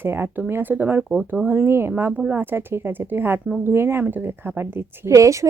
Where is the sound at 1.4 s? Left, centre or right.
Right.